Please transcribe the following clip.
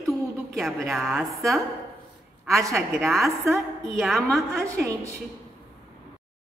Tudo que abraça, acha graça e ama a gente.